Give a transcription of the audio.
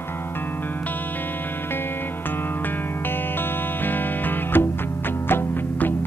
(no speech)